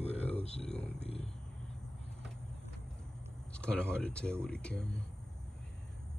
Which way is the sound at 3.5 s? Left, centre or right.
Centre.